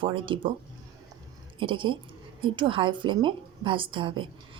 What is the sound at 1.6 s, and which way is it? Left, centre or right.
Speech, right.